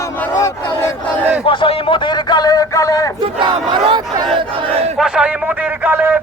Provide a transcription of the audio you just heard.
কসাই মোদির গালে গালে, কসাই মোদির গালে।